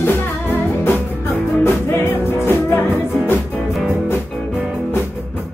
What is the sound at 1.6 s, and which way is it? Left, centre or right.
Music, left.